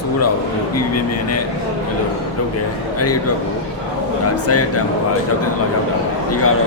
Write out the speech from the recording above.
ဆိုးတာကိုပြီးပြင်းပြင်းနဲ့အဲ့လိုလုပ်တယ်အဲ့ဒီအတွက်ကိုဒါဇာတ်ရဲ့တန်ဖိုးကရောက်တဲ့လောက်ရောက်တာပါ။အဓိကတော့။